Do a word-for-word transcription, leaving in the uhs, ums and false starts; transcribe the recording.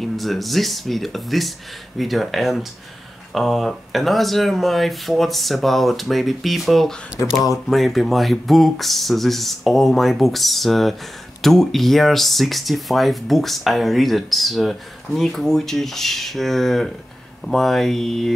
In the, this video, this video and uh, another my thoughts about maybe people, about maybe my books. This is all my books. Uh, two years, sixty-five books I read it. Uh, Nick Vujicic, uh, my.